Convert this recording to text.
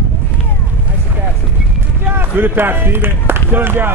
Good at bat, Steven. Get him down.